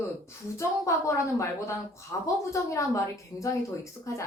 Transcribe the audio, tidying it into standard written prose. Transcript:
부정과거라는 말보다는 과거 부정이라는 말이 굉장히 더 익숙하지.